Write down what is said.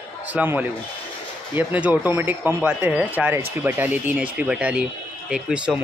अस्सलाम वालेकुम। ये अपने जो ऑटोमेटिक पंप आते हैं 4 HP बटाली, 3 HP बटाली, 2100।